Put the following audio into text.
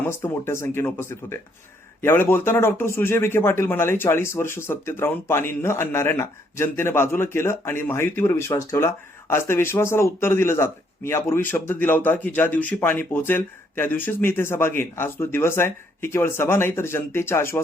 ग्रामस्थ मोठ्या संख्येने उपस्थित होते. यावेळी बोलताना डॉक्टर सुजय विखे पाटील म्हणाले, 40 वर्ष सत्तेत राहून पाणी न आणणाऱ्यांना जनतेने बाजूला केलं आणि महायुतीवर विश्वास ठेवला. आज त्या विश्वासाला उत्तर दिलं जात. मी यापूर्वी शब्द दिला होता की ज्या दिवशी पाणी पोहोचेल त्या दिवशीच मी इथे सभा घेईन. आज तो दिवस आहे. ही केवळ सभा नाही, तर जनतेच्या आश्वासन.